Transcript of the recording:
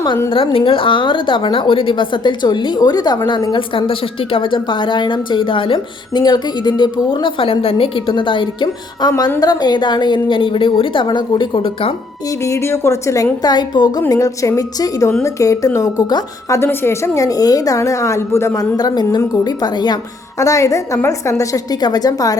മന്ത്രം നിങ്ങൾ 6 തവണ ഒരു ദിവസത്തിൽ ചൊല്ലി ഒരു തവണ നിങ്ങൾ സ്കന്ദഷഷ്ഠി കവചം പാരായണം ചെയ്താലും നിങ്ങൾക്ക് ഇതിന്റെ പൂർണ്ണ ഫലം തന്നെ കിട്ടുന്നതായിരിക്കും. ആ മന്ത്രം ഏതാണ് എന്ന് ഞാൻ ഇവിടെ ഒരു തവണ കൂടി കൊടുക്കാം. ഈ വീഡിയോ കുറച്ച് ലെങ്തായി പോകും, നിങ്ങൾ ക്ഷമിച്ച് ഇതൊന്ന് കേട്ട് നോക്കുക. അതിനുശേഷം ഞാൻ ഏതാണ് ആ അത്ഭുത മന്ത്രം എന്നും കൂടി പറയാം. അതായത് നമ്മൾ സ്കന്ദഷഷ്ഠി കവചം